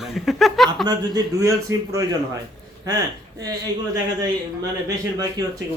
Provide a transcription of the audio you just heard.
আপনার যদি ডুয়েল সিম প্রয়োজন হয়, হ্যাঁ, এইগুলো দেখা যায় মানে বেশিরভাগই হচ্ছে।